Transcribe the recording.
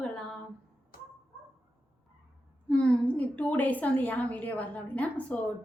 2 days வந்து ஏன் video வரல அப்படின்னா, ஸோ.